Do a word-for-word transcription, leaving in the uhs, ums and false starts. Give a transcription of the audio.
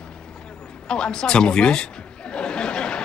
Co mówiłeś?